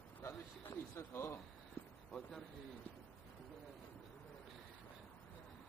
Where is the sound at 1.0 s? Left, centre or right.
Left.